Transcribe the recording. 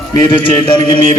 మీరు చేయడానికి మీరు.